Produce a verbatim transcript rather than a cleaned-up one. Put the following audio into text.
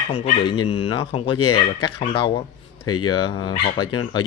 Không có bị nhìn nó không có dè và cắt không đau á, thì uh, hoặc là ở.